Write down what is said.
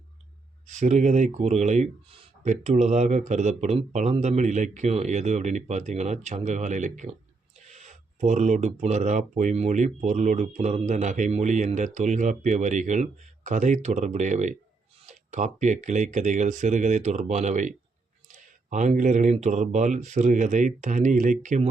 சிறுகதை கூறுகளை பெற்றுள்ளதாக கருதப்படும் பழந்தமிழ் இலக்கியம் எது அப்படின்னு பார்த்தீங்கன்னா சங்ககால இலக்கியம். பொருளொடு புணரா பொய்மொழி, பொருளொடு புணர்ந்த நகைமொழி என்ற தொல்காப்பிய வரிகள் கதை தொடர்புடையவை. காப்பிய கிளைக்கதைகள் சிறுகதை தொடர்பானவை. ஆங்கிலேயர்களின் தொடர்பால் சிறுகதை தனி இலக்கியமாக.